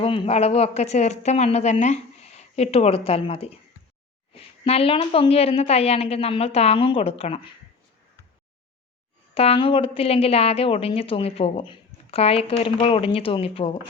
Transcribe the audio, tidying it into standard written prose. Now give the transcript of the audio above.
വളവും ഒക്കെ ചേർത്ത മണ്ണ് തന്നെ ഇട്ട് കൊടുത്താൽ മതി. നല്ലോണം പൊങ്ങി വരുന്ന തൈയാണെങ്കിൽ നമ്മൾ താങ്ങും കൊടുക്കണം. താങ്ങ് കൊടുത്തില്ലെങ്കിൽ ആകെ ഒടിഞ്ഞ് തൂങ്ങിപ്പോകും. കായൊക്കെ വരുമ്പോൾ ഒടിഞ്ഞ് തൂങ്ങിപ്പോകും.